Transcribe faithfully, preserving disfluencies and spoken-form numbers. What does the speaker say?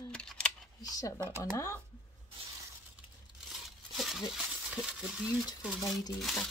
Shut that one up. Put the, put the beautiful lady back.